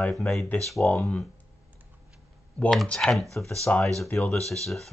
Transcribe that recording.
I've made this one 1/10 of the size of the others. This is a